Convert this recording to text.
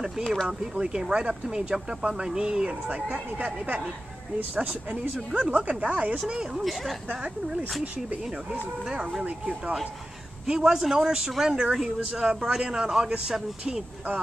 To be around people. He came right up to me, jumped up on my knee, and it's like, pet me, pet me, pet me. And he's a good-looking guy, isn't he? Yeah. I can really see Shiba Inu. They are really cute dogs. He was an owner surrender. He was brought in on August 17th.